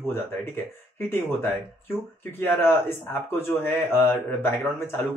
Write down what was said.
हो जाता है, ठीक है, हीटिंग होता है। क्यों? क्योंकि यार इस ऐप को जो है बैकग्राउंड में चालू।